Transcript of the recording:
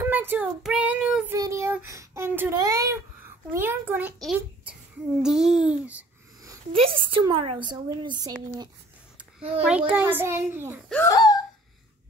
Welcome back to a brand new video, and today we are gonna eat these. This is tomorrow, so we're just saving it. Right, guys? Yeah.